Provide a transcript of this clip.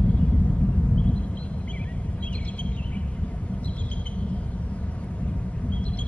(no speech)